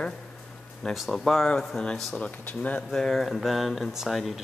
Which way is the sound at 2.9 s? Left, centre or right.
Centre.